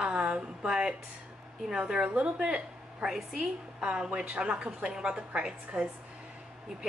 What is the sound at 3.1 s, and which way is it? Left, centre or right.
A woman's voice, centre.